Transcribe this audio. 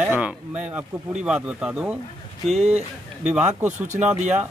मैं आपको पूरी बात बता दूं कि विभाग को सूचना दिया।